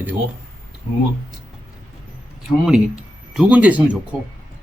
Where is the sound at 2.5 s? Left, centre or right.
Centre.